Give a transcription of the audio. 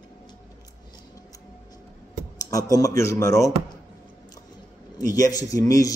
Ακόμα πιο ζουμερό. Η γεύση θυμίζει.